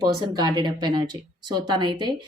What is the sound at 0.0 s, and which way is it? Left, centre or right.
Speech, centre.